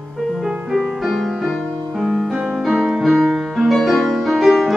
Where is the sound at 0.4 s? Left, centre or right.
Centre.